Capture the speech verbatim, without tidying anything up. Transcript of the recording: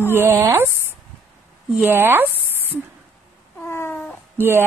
Yes. Yes. Yes.